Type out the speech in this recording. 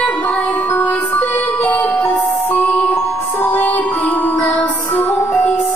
My voice beneath the sea, sleeping now so peaceful.